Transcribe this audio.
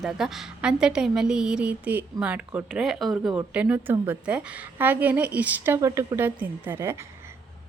ಅಂಥ ಟೈಮಲ್ಲಿ ಈ ರೀತಿ ಮಾಡಿಕೊಟ್ರೆ ಅವ್ರಿಗೆ ಹೊಟ್ಟೆನೂ ತುಂಬುತ್ತೆ, ಹಾಗೆಯೇ ಇಷ್ಟಪಟ್ಟು ಕೂಡ ತಿಂತಾರೆ.